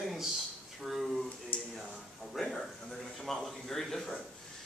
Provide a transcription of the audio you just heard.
Things through a wringer, and they're going to come out looking very different.